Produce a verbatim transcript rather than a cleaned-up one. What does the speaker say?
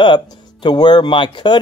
Up to where my cutting.